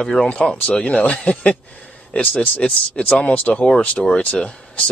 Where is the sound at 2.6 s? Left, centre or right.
Left.